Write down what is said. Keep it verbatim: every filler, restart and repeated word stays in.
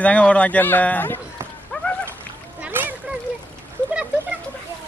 தாங்க ஓடும் வாய்க்கால்ல. நிறைய.